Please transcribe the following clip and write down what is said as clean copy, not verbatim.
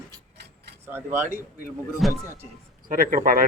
So అది వాడి వీళ్ళు ముగ్గురు కలిసి హత్య చేశారు. సార్, ఇక్కడ.